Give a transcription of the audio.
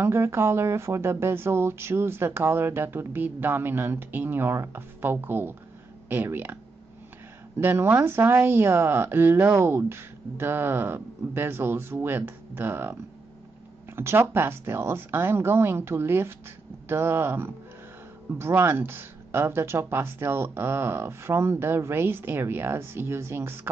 Stronger color for the bezel, choose the color that would be dominant in your focal area. Then once I load the bezels with the chalk pastels, I'm going to lift the brunt of the chalk pastel from the raised areas using